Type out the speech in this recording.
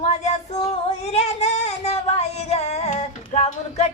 माझ्या सोयऱ्यानं बाई ग गामून.